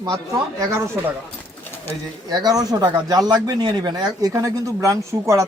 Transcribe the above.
মাত্র 1100 টাকা। এই যে 1100 টাকা, যার লাগবে নিয়ে নেবেন। এখানে কিন্তু ব্র্যান্ড শু করা।